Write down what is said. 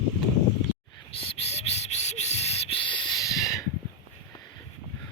Pis, pis, pis, pis, pis, pis.